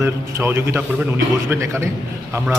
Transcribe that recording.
সহযোগিতা করবেন, উনি বসবেন এখানে। আমরা।